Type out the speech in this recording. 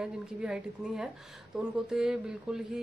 जिनकी भी हाइट इतनी है, तो उनको तो ये बिल्कुल ही।